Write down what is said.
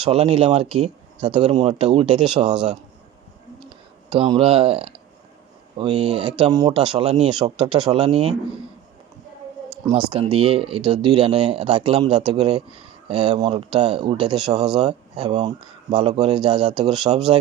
শলা নিলাম আর কি, যাতে করে মোরগটা উল্টাতে সহজ হয়। তো আমরা ওই একটা মোটা শলা নিয়ে, শক্ত একটা শলা নিয়ে মাঝখান দিয়ে এটা দুই রানে রাখলাম, যাতে করে মোরগটা উল্টাতে সহজ হয় এবং ভালো করে যাতে করে সব জায়গায়।